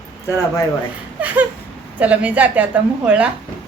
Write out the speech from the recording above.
चला, bye bye. चला, मी जाते आता मोहोळला.